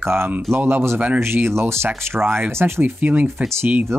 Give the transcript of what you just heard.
Low levels of energy, low sex drive, essentially feeling fatigued, a